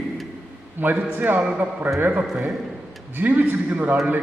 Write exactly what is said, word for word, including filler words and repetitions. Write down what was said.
മരിച്ചയാളുടെ പ്രേതത്തെ ജീവിച്ചിരിക്കുന്ന ഒരാളിലേക്ക്.